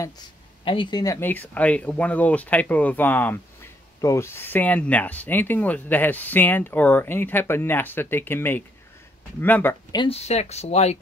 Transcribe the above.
Anything that makes one of those type of those sand nests, anything that has sand or any type of nest that they can make. Remember, insects like